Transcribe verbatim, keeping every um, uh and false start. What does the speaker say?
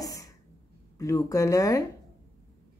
Blue color.